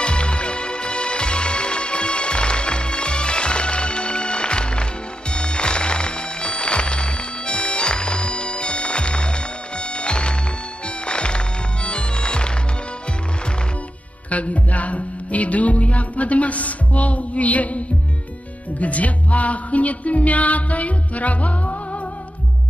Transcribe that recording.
Когда иду я в Подмосковье, где пахнет мятою трава.